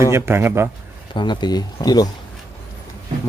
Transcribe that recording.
Ini banget toh. Banget iki. Iki lho.